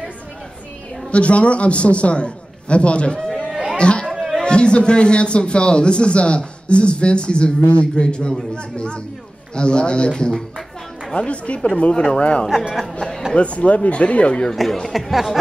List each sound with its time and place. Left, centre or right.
1.1 s a man's voice: left
3.3 s a sound: centre
3.7 s a man's voice: left
11.1 s speech: left
11.9 s speech: left
12.2 s a man's voice: left
14.5 s speech: centre